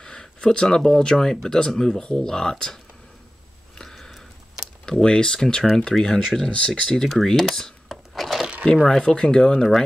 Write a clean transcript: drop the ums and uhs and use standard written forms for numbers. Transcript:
Foot's on the ball joint, but doesn't move a whole lot. The waist can turn 360 degrees. Beam rifle can go in the right